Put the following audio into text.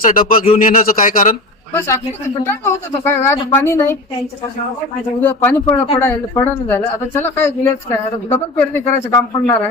डब्बा घेऊन येण्याचं काय कारण? बस आपल्या कंटाळा होत होता काय, आता पाणी नाही, आता उद्या पाणी पडायला पडणं झालं. आता चला काय गेलेच काय, आता डबल पेरणी करायचं काम पडणार आहे.